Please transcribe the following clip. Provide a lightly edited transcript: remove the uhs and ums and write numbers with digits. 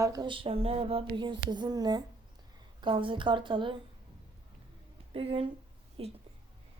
Arkadaşlar merhaba, bugün sizinle Gamze Kartal'ı bugün.